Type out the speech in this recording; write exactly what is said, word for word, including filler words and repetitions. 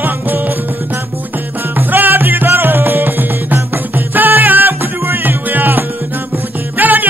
Wango. Ra bigdaro. Saya kudugo yiwya. Yala.